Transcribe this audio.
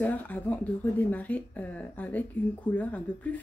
Avant de redémarrer avec une couleur un peu plus.